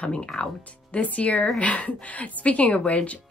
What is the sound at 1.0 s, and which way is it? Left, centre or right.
Speech, left.